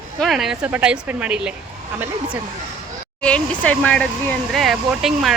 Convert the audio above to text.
ನೋಡೋಣ, ಇನ್ನೊಂದು ಸ್ವಲ್ಪ ಟೈಮ್ ಸ್ಪೆಂಡ್ ಮಾಡಿ ಇಲ್ಲೇ, ಆಮೇಲೆ ಡಿಸೈಡ್ ಮಾಡೋಣ. ಏನು ಡಿಸೈಡ್ ಮಾಡಿದ್ವಿ ಅಂದರೆ ಬೋಟಿಂಗ್.